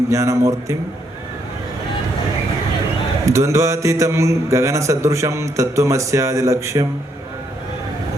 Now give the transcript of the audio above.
ಜ್ಞಾನಮೂರ್ತಿಂ ದ್ವಂದ್ವಾತೀತಂ ಗಗನಸದೃಶಂ ತತ್ವಮಸ್ಯಾದಿಲಕ್ಷ್ಯಂ.